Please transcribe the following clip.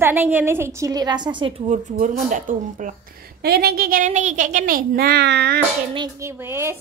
Tak ning kene sik cilik, rasa sing dhuwur-dhuwur engko ndak tumplek. Nah, kene iki, kene iki, kayak kene. Nah, kene iki wis.